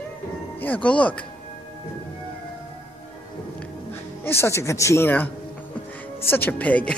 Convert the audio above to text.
Yeah, go look. You're such a cochina. Such a pig.